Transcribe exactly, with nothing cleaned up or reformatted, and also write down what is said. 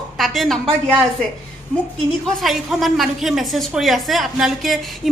তাতে নাম্বাৰ দিয়া আছে। মোক তিনিশ চাৰিশমান মানুহে মেছেজ কৰি আছে, আপোনালোকে।